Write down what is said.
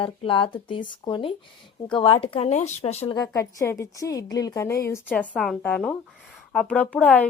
Cloth తీసుకొని ఇంకా వాటికనే స్పెషల్గా కట్ చేపించి ఇడ్లీలకనే యూస్ చేస్తూ ఉంటాను. అప్పుడప్పుడు.